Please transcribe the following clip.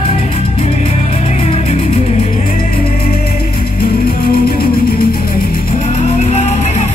Người ơi đứng về, lâu lâu mới buông như vậy.